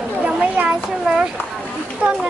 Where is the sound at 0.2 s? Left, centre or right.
Right.